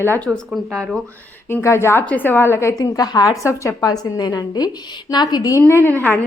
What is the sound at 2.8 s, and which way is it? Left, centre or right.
Speech, left.